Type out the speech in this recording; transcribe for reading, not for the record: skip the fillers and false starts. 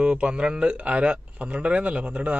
12:30, 12:30 എന്നല്ല, 12.